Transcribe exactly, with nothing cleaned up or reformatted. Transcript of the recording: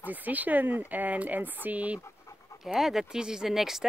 Decision and, and see, yeah, that this is the next step.